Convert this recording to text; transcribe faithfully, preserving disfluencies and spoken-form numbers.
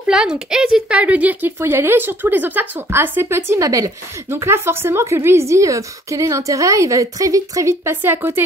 Là, donc n'hésite pas à lui dire qu'il faut y aller, surtout les obstacles sont assez petits, ma belle. Donc là, forcément que lui, il se dit, euh, pff, quel est l'intérêt, il va très vite, très vite passer à côté.